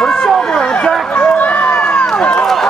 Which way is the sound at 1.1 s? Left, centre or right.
Left.